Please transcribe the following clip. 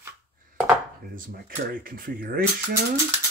It is my carry configuration.